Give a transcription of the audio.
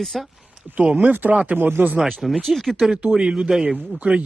То ми втратимо однозначно не тільки території людей в Україні.